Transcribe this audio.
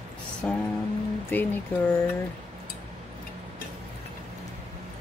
Some vinegar.